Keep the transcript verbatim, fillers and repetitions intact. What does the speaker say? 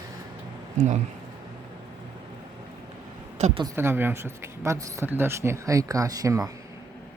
No. To pozdrawiam wszystkich bardzo serdecznie. Hejka, siema.